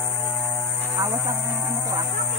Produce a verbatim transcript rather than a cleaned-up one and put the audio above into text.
Awas ang ano ko ah.